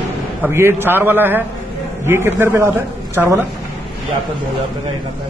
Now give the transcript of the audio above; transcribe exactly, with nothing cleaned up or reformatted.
अब ये चार वाला है, ये कितने रुपए का आता है चार वाला? ये आपका दो हजार रुपये का एक आता है।